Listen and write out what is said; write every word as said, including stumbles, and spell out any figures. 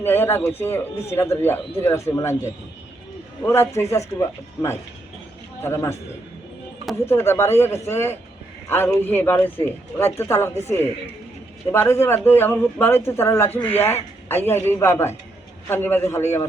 এরা গেছে দিছি না, ধরে রাখছে লাইন যাতে ও রাত হয়েছে। আজকে মাই তারা মারছে, ভিতরে বাড়াইয়া গেছে আর ওই হে বাড়াইছে, রাত তালাক দিছে। বাড়াইছে বাদ আমার বাড়াইতে তারা লাঠি লইয়া আইয়া রে বাবা খানির মাঝে ফালাই আমার।